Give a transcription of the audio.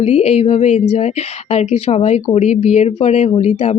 এইভাবে এনজয় আর কি সবাই করি। বিয়ের পরে হোলিতে।